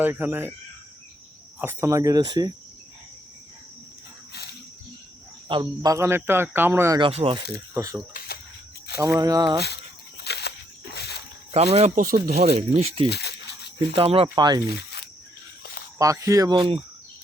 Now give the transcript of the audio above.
এখানে আস্তানা গেড়েছি। আর বাগানে একটা কামরাঙা গাছও আছে দর্শক। কামরাঙা কামরাঙা প্রচুর ধরে, মিষ্টি, কিন্তু আমরা পাইনি। পাখি এবং